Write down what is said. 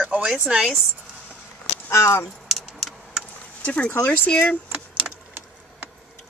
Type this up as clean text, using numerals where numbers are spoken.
Always nice. Different colors here.